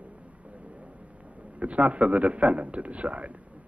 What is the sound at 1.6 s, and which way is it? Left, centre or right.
A man's voice, right.